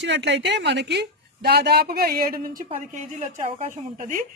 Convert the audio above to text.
మనకి దాదాపుగా 7 నుంచి 10 కేజీలు వచ్చే అవకాశం ఉంటది.